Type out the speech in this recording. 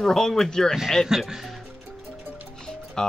Wrong with your head?